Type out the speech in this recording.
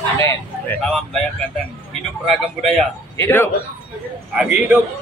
Amin. Salam Dayak Ganteng. Hidup beragam budaya. Hidup. Lagi hidup.